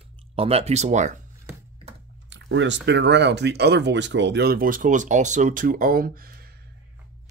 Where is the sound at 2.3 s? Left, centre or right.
Right.